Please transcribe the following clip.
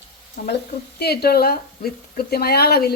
നമ്മൾ കൃത്യമായ അളവിൽ.